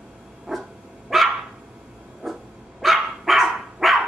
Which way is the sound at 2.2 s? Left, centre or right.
Centre.